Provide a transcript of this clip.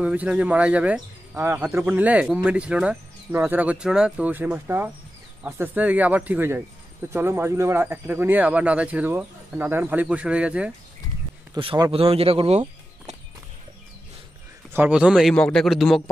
ভেবেছিলাম যে মারাই যাবে, আর হাতের উপর নিলে মুভমেন্টই ছিল না, নড়াচড়া করছিল না। তো সেই মাছটা আস্তে আস্তে গিয়ে আবার ঠিক হয়ে যায়। তো চলো মাছগুলো এবার একটা করে নিয়ে আবার নাদায় ছেড়ে দেবো। আর নাদা এখন ভালোই পরিষ্কার হয়ে গেছে। তো সবার প্রথমে আমি যেটা করবো, সর্বপ্রথম এই মগটা করে দু মগ।